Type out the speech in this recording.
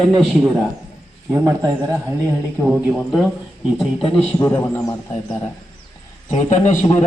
ಚೈತನ್ಯ ಶಿಬಿರ ಏನು ಮಾಡ್ತಾ ಇದ್ದಾರೆ? ಹಳ್ಳಿ ಹಳ್ಳಿಗೆ ಹೋಗಿ ಒಂದು ಈ ಚೈತನ್ಯ ಶಿಬಿರವನ್ನು ಮಾಡ್ತಾ ಇದ್ದಾರೆ. ಚೈತನ್ಯ ಶಿಬಿರ.